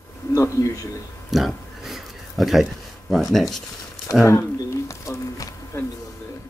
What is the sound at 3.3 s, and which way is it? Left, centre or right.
Speech, centre.